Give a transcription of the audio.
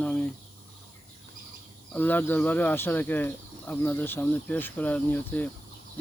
আমি আল্লাহর দরবারে আশা রেখে আপনাদের সামনে পেশ করার নিয়তে।